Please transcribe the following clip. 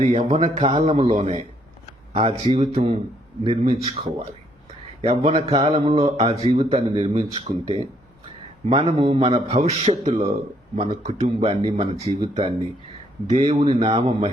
యవ్వన కాలంలోనే ఆ జీవితం నిర్మించుకోవాలి. యవ్వన కాలంలో ఆ జీవితాన్ని నిర్మించుకుంటే మనము మన భవిష్యత్తులో మన కుటుంబాన్ని, మన జీవితాన్ని దేవుని నామ.